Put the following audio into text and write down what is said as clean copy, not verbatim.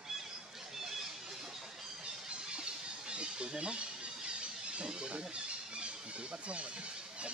អង្គុយនេះមកអង្គុយនេះអង្គុយបាត់សង។